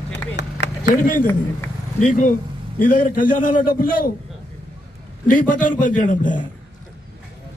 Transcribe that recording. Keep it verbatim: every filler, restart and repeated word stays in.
చెడిపోయింది అది. నీకు నీ దగ్గర ఖజానాలో డబ్బులు లేవు, నీ బట్టలు పనిచేయడం లే.